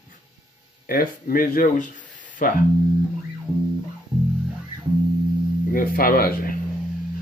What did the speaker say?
F major with fa. Gen fa majè.